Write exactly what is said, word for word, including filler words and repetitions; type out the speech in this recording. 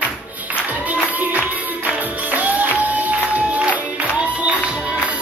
I can keep you by my side, rain or sunshine.